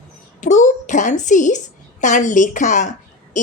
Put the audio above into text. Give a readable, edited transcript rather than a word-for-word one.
Pope Francis তাঁর লেখা।